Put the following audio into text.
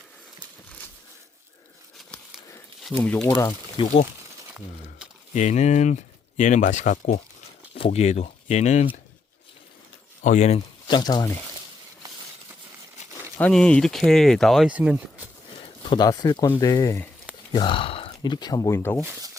지금 요거랑 요거, 얘는 맛이 같고 보기에도 얘는 짱짱하네. 아니, 이렇게 나와 있으면 더 낫을 건데, 야, 이렇게 안 보인다고?